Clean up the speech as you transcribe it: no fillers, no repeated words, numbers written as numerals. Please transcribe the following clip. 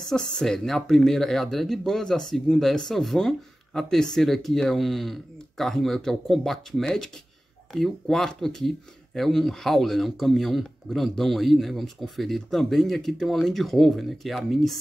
Essa série, né? A primeira é a Drag Bus, a segunda é essa van, a terceira aqui é um carrinho aí que é o Combat Magic e o quarto aqui é um Hauler, né? Um caminhão grandão aí, né? Vamos conferir também. E aqui tem uma Land Rover, né? Que é a Mini.